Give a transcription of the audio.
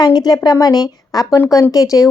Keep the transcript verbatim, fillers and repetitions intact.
सांगितल्याप्रमाणे आपण कणकेचे.